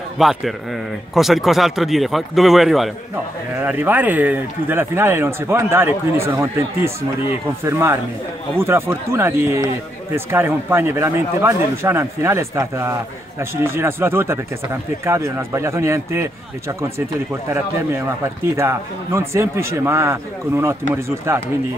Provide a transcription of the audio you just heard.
Walter, cos'altro dire? Dove vuoi arrivare? No, arrivare più della finale non si può andare, quindi sono contentissimo di confermarmi. Ho avuto la fortuna di pescare compagne veramente valide. Luciana in finale è stata la ciliegina sulla torta perché è stata impeccabile, non ha sbagliato niente e ci ha consentito di portare a termine una partita non semplice ma con un ottimo risultato, quindi.